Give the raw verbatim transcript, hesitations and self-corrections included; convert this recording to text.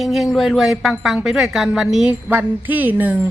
ฮงๆรวยๆ ปังๆ ไปด้วยกันวันนี้วันที่หนึ่ง